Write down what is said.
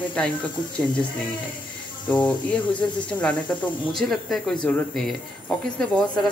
Time का कुछ changes नहीं है। तो ये हुइसल सिस्टम लाने का तो मुझे लगता है कोई ज़रूरत नहीं है। हॉकिंस ने बहुत सारा